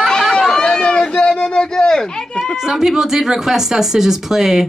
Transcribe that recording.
Again and again and again. Some people did request us to just play.